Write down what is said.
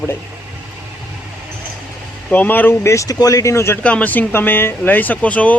આપણે. તો અમારું બેસ્ટ ક્વોલિટીનું ઝટકા મશીન તમે લઈ શકો છો.